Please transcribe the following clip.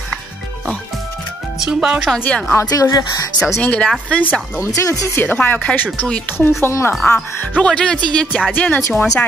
哦，青包上剑了啊！这个是小新给大家分享的。我们这个季节的话，要开始注意通风了啊。如果这个季节夹剑的情况下，